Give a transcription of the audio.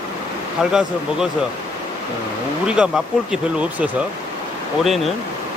갈가서 먹어서 우리가 맛볼 게 별로 없어서 올해는.